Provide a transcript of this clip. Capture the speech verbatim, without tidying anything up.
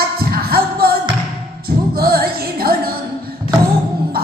한번 죽어지면은.